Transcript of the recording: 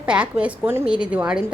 Pack వేసుకొని మీరు ఇది వాడిన.